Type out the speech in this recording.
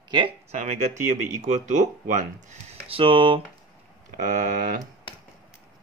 Okay, sine omega t will be equal to 1. So,